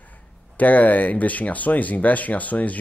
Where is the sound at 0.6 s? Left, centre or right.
Left.